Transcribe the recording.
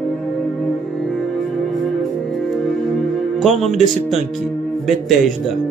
Qual o nome desse tanque? Bethesda.